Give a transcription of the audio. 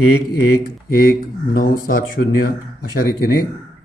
111970 अशा रीतीने.